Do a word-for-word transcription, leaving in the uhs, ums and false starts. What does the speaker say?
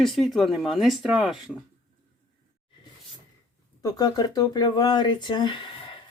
Світла нема, не страшно. Поки картопля вариться.